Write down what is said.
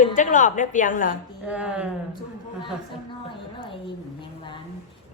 ขึ้นจักรอบได้เปียงเหรอ เออ ซุ่มผู้ว่าซ้ำน้อยร้อยยิ้มแห่งหวาน